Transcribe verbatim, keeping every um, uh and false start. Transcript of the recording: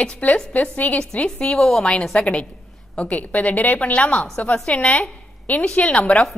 H plus plus C H three C O O மைனஸாக கிடைக்கும். Okay, இப்போ இதை டிரைவ் பண்ணலாமா? ஸோ ஃபர்ஸ்ட் என்ன? Initial number of.